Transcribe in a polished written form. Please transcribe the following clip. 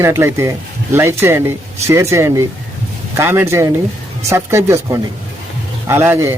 నచ్చినట్లయితే లైక్ చేయండి, షేర్ చేయండి, కామెంట్ చేయండి, సబ్స్క్రైబ్ చేసుకోండి. అలాగే.